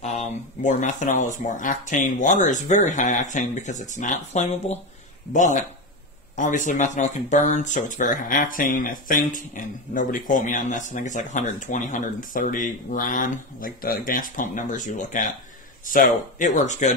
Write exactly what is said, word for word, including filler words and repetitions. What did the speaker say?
Um, more methanol is more octane. Water is very high octane because it's not flammable, but obviously methanol can burn, so it's very high octane, I think, and nobody quote me on this. I think it's like a hundred twenty, a hundred thirty R O N, like the gas pump numbers you look at. So it works good.